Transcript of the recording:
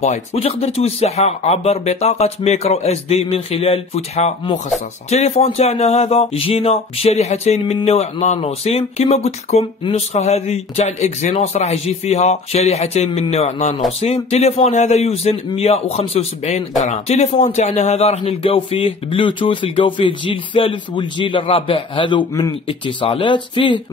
بايت، وتقدر توسعها عبر بطاقة micro SD من خلال فتحة مخصصة. التليفون تاعنا هذا يجينا بشريحتين من نوع nano SIM. كما قلت لكم النسخة هذه تاع الاكزينوس راح يجي فيها شريحتين من نوع nano SIM. التليفون هذا يوزن 175 غرام. التليفون تاعنا هذا راح نلقاو فيه البلوتوث، نلقاو فيه الجيل الثالث والجيل الرابع هذو من الاتصالات، فيه.